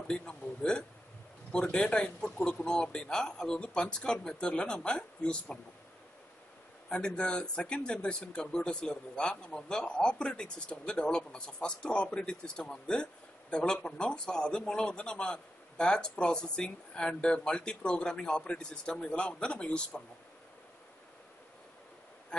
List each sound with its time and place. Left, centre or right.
0.1 s speech: centre
6.9 s speech: centre